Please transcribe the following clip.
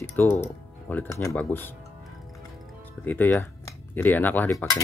Itu kualitasnya bagus. Seperti itu ya. Jadi enaklah dipakai.